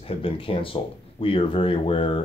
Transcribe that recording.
Have been canceled. We are very aware.